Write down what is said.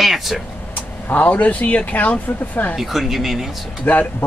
Answer. How does he account for the fact? He couldn't give me an answer. That